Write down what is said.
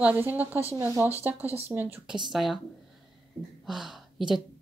가지 생각하시면서 시작하셨으면 좋겠어요. 이제.